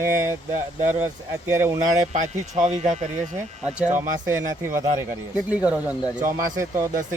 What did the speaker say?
દર વર્ષ અત્યારે ઉનાળે 5થી 6 વીઘા કરીએ છીએ. ચોમાસે એનાથી વધારે કરીએ છીએ. કેટલી કરો છો અંદાજે? ચોમાસે તો 10.